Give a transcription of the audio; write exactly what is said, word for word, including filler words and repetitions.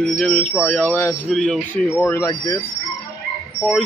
And gentlemen, this is probably y'all last video seeing Ori like this. Ori.